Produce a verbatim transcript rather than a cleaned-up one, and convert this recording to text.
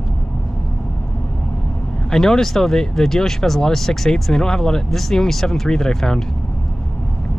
I noticed though the, the dealership has a lot of six eights and they don't have a lot of, this is the only seven three that I found.